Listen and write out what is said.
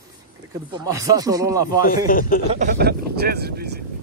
Cred că după masa asta o luăm la vale. Ce zici, Bizi?